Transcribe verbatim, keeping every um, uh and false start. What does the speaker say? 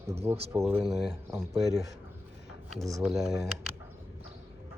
До двох з половиною амперів дозволяє.